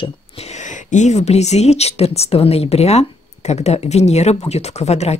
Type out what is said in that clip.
И вблизи 14 ноября, когда Венера будет в квадрате